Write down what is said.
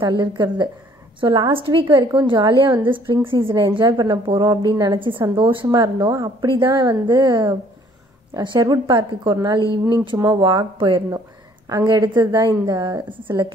தள்ளிருக்கிறது. So last week வரைக்கும் ஜாலியாக வந்து ஸ்ப்ரிங் சீசனை என்ஜாய் பண்ண போகிறோம் அப்படின்னு நினச்சி சந்தோஷமாக இருந்தோம். அப்படி தான் வந்து ஷெர்வுட் பார்க்குக்கு ஒரு நாள் ஈவினிங் சும்மா வாக் போயிருந்தோம். அங்கே எடுத்தது தான் இந்த சில.